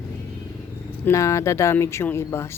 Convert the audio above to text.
Nadadamage yung iba.